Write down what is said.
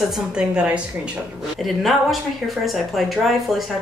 That's something that I screenshotted. I did not wash my hair first. I applied dry, fully saturated.